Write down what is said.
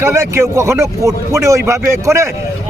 কেউ কখনো কোট পরে ওইভাবে করে।